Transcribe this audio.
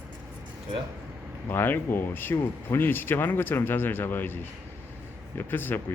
저요? 말고 시우 본인이 직접 하는 것처럼 자세를 잡아야지. 옆에서 잡고.